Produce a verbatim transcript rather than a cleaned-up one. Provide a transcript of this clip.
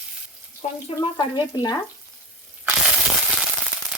கொஞ்சமாக கருவேப்பிலை.